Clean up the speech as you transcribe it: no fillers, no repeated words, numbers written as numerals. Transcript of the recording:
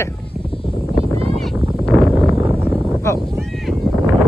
Go.